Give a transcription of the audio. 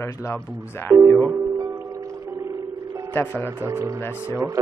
Le a búzát, jó? Te feladatod lesz, jó?